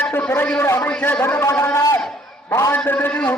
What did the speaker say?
துறையினுடைய அமைச்சர் பெருமகனார் மாண்புமிகு.